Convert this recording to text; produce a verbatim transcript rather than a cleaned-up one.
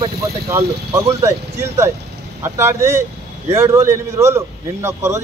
పట్టిపోతే కాళ్ళు పగులుతాయి, చీలుతాయి. అట్టాడిది ఏడు రోజులు ఎనిమిది రోజులు నిన్న ఒక్క రోజు.